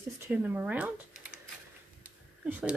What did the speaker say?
Just turn them around. Actually,